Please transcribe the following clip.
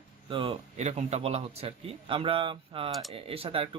তো এরকমটা বলা হচ্ছে আর কি। আমরা এর সাথে আরেকটু।